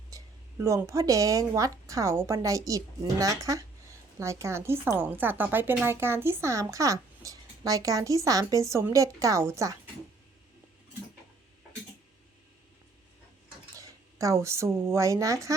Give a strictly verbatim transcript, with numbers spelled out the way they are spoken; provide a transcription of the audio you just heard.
หลวงพ่อแดงวัดเขาบันไดอิฐนะคะ รายการที่สองจ้ะต่อไปเป็นรายการที่สามค่ะ รายการที่สามเป็นสมเด็จเก่าจ้ะ เก่าสวยนะคะ